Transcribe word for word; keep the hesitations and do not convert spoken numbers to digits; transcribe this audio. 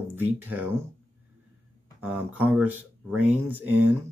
Veto. Um, Congress reins in.